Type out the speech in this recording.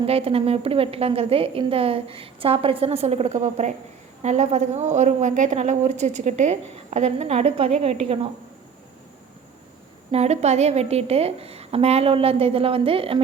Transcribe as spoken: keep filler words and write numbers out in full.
வெங்காயத்தை நம்ம எப்படி வெட்டலாங்கிறது இந்த சாப்பரை வச்சு தான் நான் சொல்லிக் கொடுக்க போகிறேன். நல்லா பார்த்துக்கோங்க. ஒரு வெங்காயத்தை நல்லா உரித்து வச்சுக்கிட்டு அதை வந்து நடுப்பாதியாக வெட்டிக்கணும். நடுப்பாதியாக வெட்டிட்டு மேலே உள்ள அந்த இதெல்லாம் வந்து நம்ம.